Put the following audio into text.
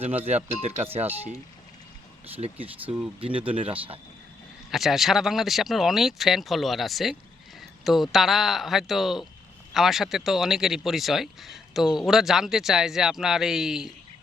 মাঝে মাঝে আপনাদের কাছে আসি আসলে কিছু বিনোদনের আশায়। আচ্ছা, সারা বাংলাদেশে আপনার অনেক ফ্যান ফলোয়ার আছে, তো তারা হয়তো আমার সাথে তো অনেকেরই পরিচয়, তো ওরা জানতে চায় যে আপনার এই